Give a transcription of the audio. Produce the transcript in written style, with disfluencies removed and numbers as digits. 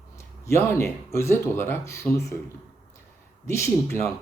Yani özet olarak şunu söyleyeyim. Diş implant.